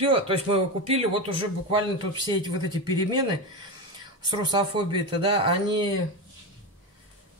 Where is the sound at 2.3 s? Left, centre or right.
Centre.